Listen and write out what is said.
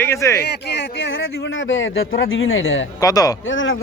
গেছে। দিব না, তোরা দিবি না এটা। কত?